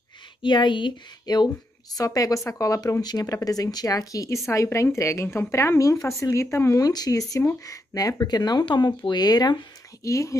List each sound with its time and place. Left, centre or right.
1.2 s speech: left
2.0 s speech: left
3.4 s speech: left
4.5 s speech: left
6.8 s speech: left
8.3 s speech: left
10.0 s speech: left